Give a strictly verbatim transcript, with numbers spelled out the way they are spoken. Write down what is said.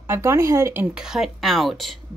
I've gone ahead and cut out